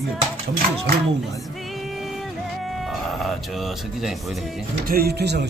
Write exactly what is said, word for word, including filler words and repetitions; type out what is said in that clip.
이게 점심에 저녁 먹은 거 아니야? 아, 저 스키장이 보이네, 그지? 유태, 유태상.